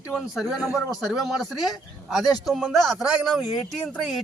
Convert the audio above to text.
1 survey number survey ಮಾಡಿಸ್ರಿ, ಆದೇಶ ತೊಗೊಂಬಂದ. ಅದ್ರಾಗ ನಾವು 80 ಅಂತ.